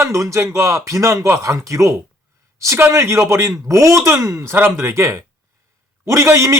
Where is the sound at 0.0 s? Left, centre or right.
Right.